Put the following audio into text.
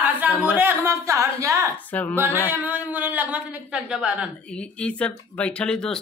मोरे अगमा से हट जा। सब बने मोरे लगमा से निकल जा बारन। ई सब बैठल ही दोस्त।